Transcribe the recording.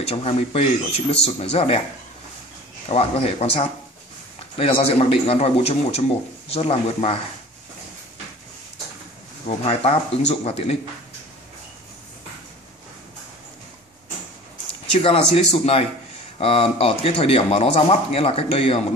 720p của chiếc Nexus này rất là đẹp. Các bạn có thể quan sát. Đây là giao diện mặc định của Android 4.1.1, rất là mượt mà, gồm hai tab ứng dụng và tiện ích. Chiếc Galaxy Nexus này ở cái thời điểm mà nó ra mắt, nghĩa là cách đây một